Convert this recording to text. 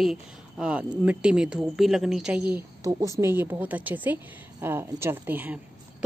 मिट्टी में धूप भी लगनी चाहिए, तो उसमें ये बहुत अच्छे से चलते हैं।